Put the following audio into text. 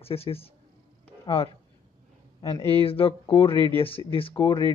Axis is r, and A is the core radius. This core